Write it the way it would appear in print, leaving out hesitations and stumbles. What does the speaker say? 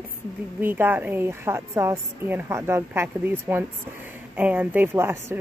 We got a hot sauce and hot dog pack of these once, and they've lasted.